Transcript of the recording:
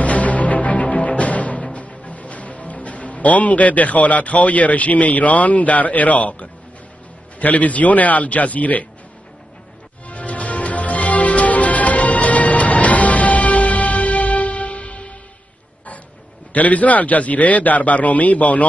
عمق دخالت‌های رژیم ایران در عراق. تلویزیون الجزیره. تلویزیون الجزیره در برنامه با نام.